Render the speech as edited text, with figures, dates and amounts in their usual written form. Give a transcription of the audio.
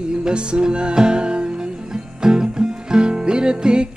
बसौँला। पिरती।